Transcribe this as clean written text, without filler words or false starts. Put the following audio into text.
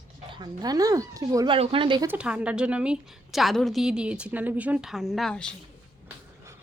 ঠান্ডা না কি বলবো। আর ওখানে দেখেছো ঠান্ডার জন্য আমি চাদর দিয়ে দিয়েছি, নাহলে ভীষণ ঠান্ডা আসে।